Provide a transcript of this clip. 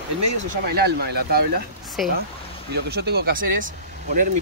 El medio se llama el alma de la tabla. Sí. ¿Tá? Y lo que yo tengo que hacer es poner mi